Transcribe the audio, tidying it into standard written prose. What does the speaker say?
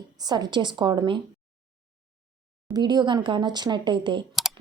Serve చేసుకోవడమే. Video కనుక నచ్చినట్టయితే.